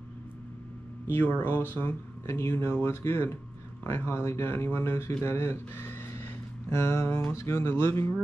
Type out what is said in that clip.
You are awesome, and you know what's good. I highly doubt anyone knows who that is. Let's go in the living room.